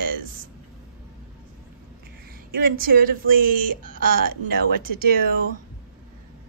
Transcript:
You intuitively know what to do.